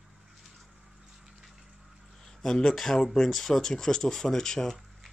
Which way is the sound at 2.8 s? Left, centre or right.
Centre.